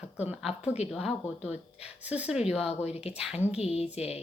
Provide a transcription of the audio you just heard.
가끔 아프기도 하고 또 수술을 요하고 이렇게 장기 이제.